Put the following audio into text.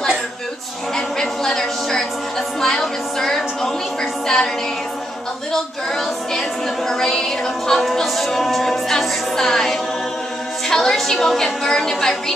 Leather boots and ripped leather shirts, a smile reserved only for Saturdays. A little girl stands in the parade, a popped balloon droops at her side. Tell her she won't get burned if I reach.